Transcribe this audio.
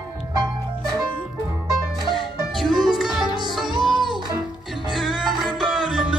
You've got soul, and everybody.